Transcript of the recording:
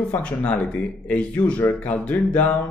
Functionality, a user can drill down